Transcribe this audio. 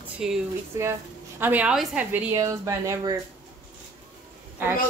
2 weeks ago. I mean, I always have videos, but I never actually.